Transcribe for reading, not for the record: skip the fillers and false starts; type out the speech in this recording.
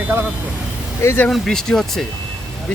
এই যে এখন বৃষ্টি হচ্ছে।